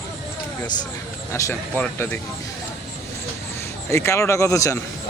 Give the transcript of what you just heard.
ঠিক আছে, আসেন পরেরটা দেখি। এই কালোটা কত চান?